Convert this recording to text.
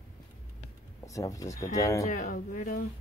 San Francisco Giants. Hanser Alberto.